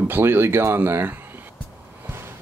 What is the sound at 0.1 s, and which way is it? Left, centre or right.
Speech, right.